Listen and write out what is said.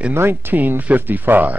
In 1955,